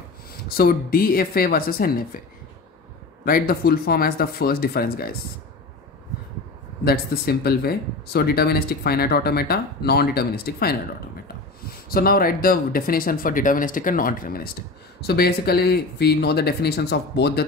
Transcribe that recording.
So DFA versus NFA. Write the full form as the first difference, guys. That's the simple way. So deterministic finite automata, non-deterministic finite automata. So now write the definition for deterministic and non-deterministic. So basically we know the definitions of both the